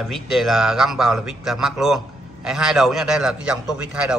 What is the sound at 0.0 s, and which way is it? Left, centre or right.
A man's voice, centre.